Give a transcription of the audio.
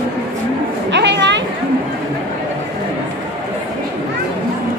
哎，来。